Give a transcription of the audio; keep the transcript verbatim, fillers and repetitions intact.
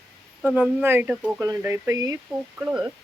ഇപ്പം നന്നായിട്ട് പൂക്കളുണ്ട്. ഇപ്പം ഈ പൂക്കൾ.